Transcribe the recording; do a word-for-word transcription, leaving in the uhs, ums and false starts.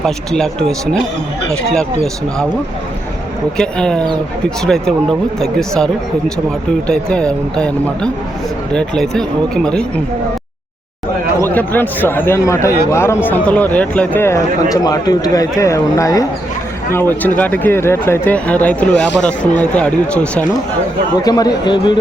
First lactation first lactation ఆవు. Okay, fixed అయితే ఉండవు, తగ్గిస్తారు. కొంచెం అటు ఇటు అయితే ఉంటాయన్నమాట రేట్లు అయితే. ఓకే మరి. ఓకే ఫ్రెండ్స్, అదే అనమాట. ఈ వారం సంతలో రేట్లు అయితే కొంచెం అటు ఇటుగా అయితే ఉన్నాయి. ఆ, వచ్చిన కాటికి రేట్లు అయితే రైతులు, వ్యాపారస్తులను అయితే అడిగి చూశాను. ఓకే మరి, ఈ వీడియో.